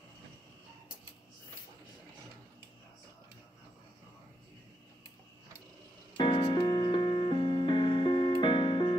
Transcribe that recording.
(no speech)